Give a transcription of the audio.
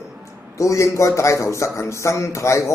都應該帶頭實行生態。